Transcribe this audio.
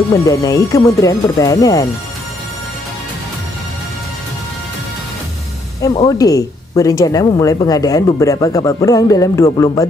Mendanai Kementerian Pertahanan. MOD berencana memulai pengadaan beberapa kapal perang dalam 24